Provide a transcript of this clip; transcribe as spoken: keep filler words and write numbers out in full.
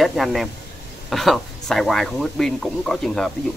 Chết nha anh em. Xài hoài không hết pin cũng có trường hợp ví dụ.